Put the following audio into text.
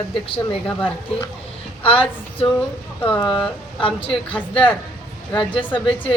अध्यक्ष मेघा भारती. आज जो आमचे खासदार राज्यसभेचे.